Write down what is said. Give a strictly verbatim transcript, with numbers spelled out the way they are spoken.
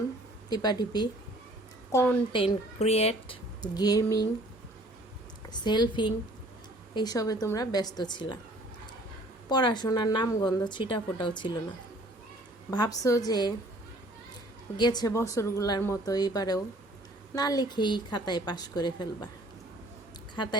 টিপাটিপি, content create, gaming, সেলফিং এইসবে তোমরা ব্যস্ত ছিলা। পড়াশোনার নামগন্ধ ছিটাফোটাও ছিল না। ভাবছো যে গেছে বছরগুলার মতো এবারেও না লিখেই খাতায় পাশ করে ফেলবা। খাতায়।